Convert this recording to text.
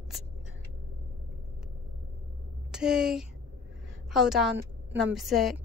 2, hold down number 6.